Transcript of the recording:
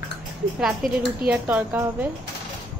রাত্রিরে রুটি আর তড়কা হবে।